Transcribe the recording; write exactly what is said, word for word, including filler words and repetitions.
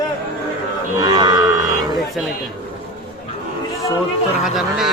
দেখছেন এটা সত্তর হাজার হলে।